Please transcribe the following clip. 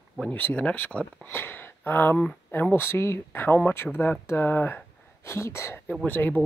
when you see the next clip. And we'll see how much of that heat it was able